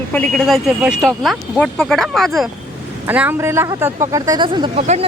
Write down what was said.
पलीकडे जायचंय बस स्टॉपला. बोट पकडा माझं आणि आमरेला हातात पकडता येत असेल तर पकड.